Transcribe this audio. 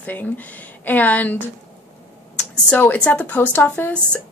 Thing. And so it's at the post office.